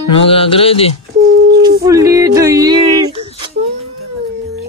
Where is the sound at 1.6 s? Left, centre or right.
Centre.